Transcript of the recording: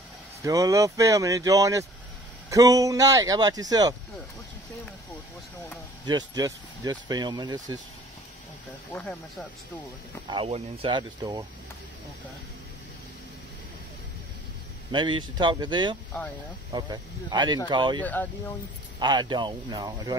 Doing a little filming, enjoying this cool night. How about yourself? Good. What you filming for? What's going on? Just filming. This is okay. What happened inside the store? I wasn't inside the store. Okay. Maybe you should talk to them. I am. Okay. I didn't call you. You got ID on you? I don't. No. Do I